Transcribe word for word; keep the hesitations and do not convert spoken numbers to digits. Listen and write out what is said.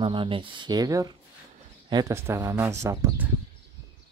Момент север, эта сторона запад.